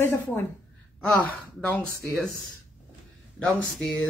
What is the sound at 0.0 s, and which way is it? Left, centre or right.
Speech, left.